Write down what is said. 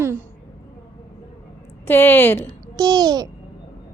தேர். தேர்.